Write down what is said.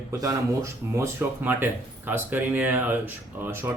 પોતાના મોજ શોખ માટે ખાસ કરીને શોર્ટ.